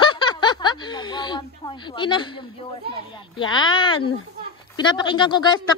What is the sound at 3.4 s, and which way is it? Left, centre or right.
Speech, centre.